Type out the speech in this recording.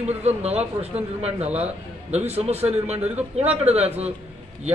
जर नवा प्रश्न निर्माण झाला, नवी समस्या निर्माण झाली तर कोणाकडे जायचं?